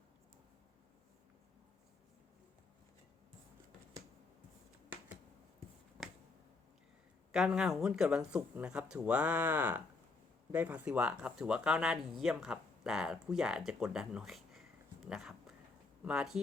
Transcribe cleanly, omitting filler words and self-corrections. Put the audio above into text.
การงานของคนเกิดวันศุกร์นะครับ ถือว่า ได้พระศิวะครับ ถือว่าก้าวหน้าดีเยี่ยมครับ แต่ผู้ใหญ่อาจจะกดดันหน่อย นะครับ มาที่